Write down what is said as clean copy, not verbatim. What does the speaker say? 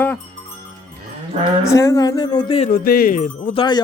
Ha? Senin annen o değil, o değil. O daha.